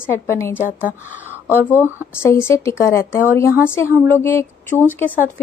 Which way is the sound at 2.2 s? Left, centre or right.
Centre.